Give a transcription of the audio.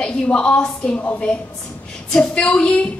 That you are asking of it, to fill you.